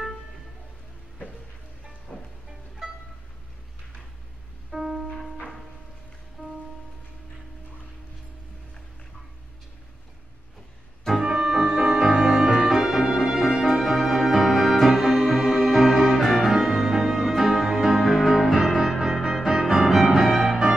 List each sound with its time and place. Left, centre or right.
2.1 s music: left
4.6 s music: centre
5.0 s music: centre
6.4 s music: centre
11.2 s music: centre
16.3 s music: centre
18.8 s music: centre